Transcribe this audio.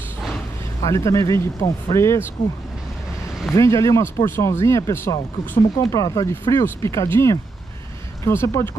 Ali também vende pão fresco. Vende ali umas porçãozinhas, pessoal, que eu costumo comprar, tá? De frios, picadinho, que você pode